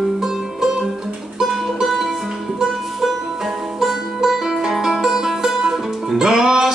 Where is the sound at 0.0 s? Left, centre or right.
Centre.